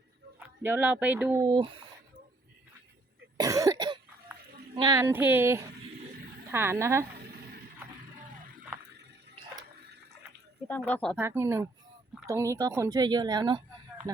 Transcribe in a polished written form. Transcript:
เดี๋ยวเราไปดู งานเท ฐานนะคะ พี่ตั้มก็ขอพักนิดนึง ตรงนี้ก็คนช่วยเยอะแล้วเนาะ